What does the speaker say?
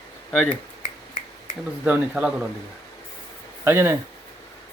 এই যে একটু দেওনি খেলাধুলার দিকে। এই যে নে।